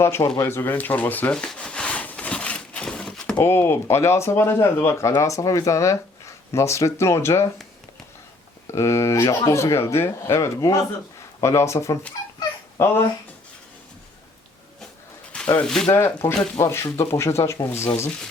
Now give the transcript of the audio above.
Daha çorba, ezogelin çorbası. Oo, Ali Asaf'a ne geldi bak. Ali Asaf'a bir tane Nasrettin Hoca yapbozu geldi. Evet, bu Puzzle. Ali Asaf'ın. Al lan. Evet, bir de poşet var. Şurada poşeti açmamız lazım.